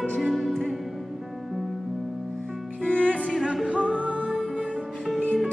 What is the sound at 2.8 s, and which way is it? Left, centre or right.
Music, left.